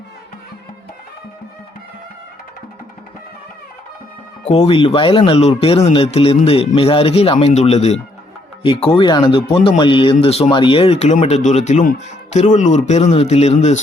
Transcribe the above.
கோவில் வயலநல்லூர் பேருந்து நிலையத்திலிருந்து மிக அருகில் அமைந்துள்ளது. இக்கோவிலானது பூந்தமல்லியிலிருந்து சுமார் 7 கிலோமீட்டர் தூரத்திலும், திருவள்ளூர் பேருந்து நிலையத்திலிருந்து